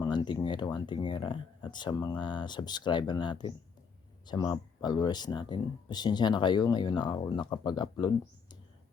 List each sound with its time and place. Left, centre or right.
0.0 s speech: centre